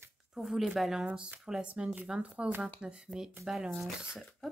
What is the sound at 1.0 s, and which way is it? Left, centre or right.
Speech, centre.